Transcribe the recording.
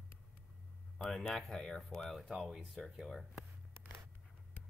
On a NACA airfoil, it's always circular.